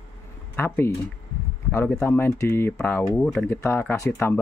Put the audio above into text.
Tapi kalau kita main di perahu dan kita kasih tambah